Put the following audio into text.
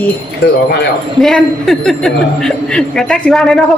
เธอออกมาแล้ว แม่น เออ ก็จักสิว่าเลยเนาะ